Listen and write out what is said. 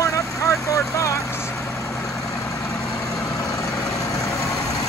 Torn up cardboard box.